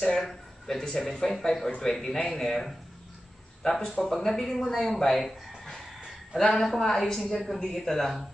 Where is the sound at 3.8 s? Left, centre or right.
Centre.